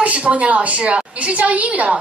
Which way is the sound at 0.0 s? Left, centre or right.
Right.